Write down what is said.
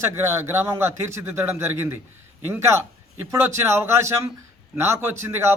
గ్రామంగా తీర్చిదిద్దడం జరిగింది. ఇంకా ఇప్పుడు వచ్చిన అవకాశం నాకు వచ్చింది.